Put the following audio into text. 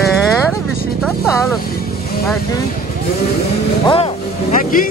Era, o bichinho tá bala, filho. Marquinhos. Ó, aqui.